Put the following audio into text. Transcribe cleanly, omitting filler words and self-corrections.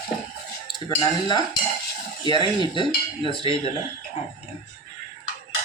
இப்போ நல்லா இறங்கிட்டு இந்த ஸ்டேஜில் ஆஃப்.